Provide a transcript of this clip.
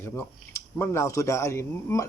ครับเนาะ มะนาวโซดา อันนี้